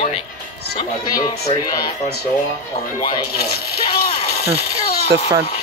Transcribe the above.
By the milk crate, by the front door, or in the front lawn? The front.